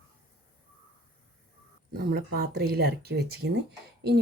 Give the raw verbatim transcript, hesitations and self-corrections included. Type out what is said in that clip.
നമ്മൾ പാത്രയിൽ ഇറക്കി വെച്ചിരിക്കുന്നത്. ഇനി.